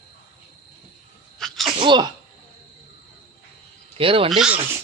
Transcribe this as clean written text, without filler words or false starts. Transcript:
ഓ, കേറ്, വണ്ടി കേറ്.